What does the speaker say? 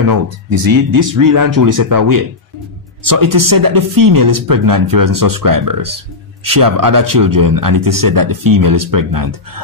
Out. You see, this real and truly set away. So it is said that the female is pregnant, viewers and subscribers. She have other children, and it is said that the female is pregnant.